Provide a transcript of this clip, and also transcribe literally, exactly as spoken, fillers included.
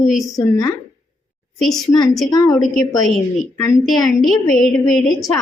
చూపిస్తున్నా. ఫిష్ మంచిగా ఉడికిపోయింది. అంతే అండి, వేడి వేడి.